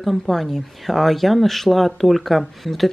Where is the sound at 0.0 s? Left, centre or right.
Centre.